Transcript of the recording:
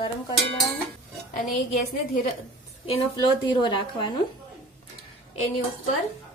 ગરમ કરી લેવાનું અને એ ગેસને ધીરે, એનો ફ્લો ધીરો રાખવાનો. એની ઉપર.